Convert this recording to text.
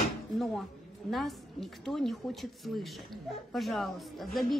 Но нас никто не хочет слышать. Пожалуйста, заберите.